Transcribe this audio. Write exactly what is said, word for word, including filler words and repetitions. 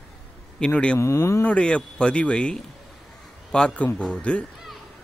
என்னுடைய முன்னுடைய பதிவை பார்க்கும்போது.